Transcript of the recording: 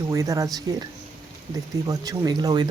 Weather আজকের দেখতেই পাচ্ছ, মেঘলা ওয়েদার।